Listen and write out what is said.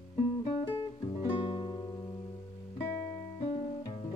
(no speech)